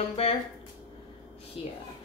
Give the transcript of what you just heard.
Remember? Yeah.